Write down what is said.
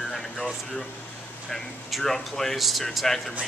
Going to go through and drew up plays to attack their